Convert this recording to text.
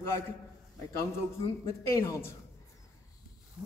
Gebruiken, maar je kan het ook doen met één hand.